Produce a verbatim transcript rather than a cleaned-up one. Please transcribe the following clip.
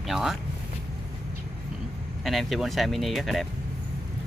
Nhỏ. Anh em chơi bonsai mini rất là đẹp.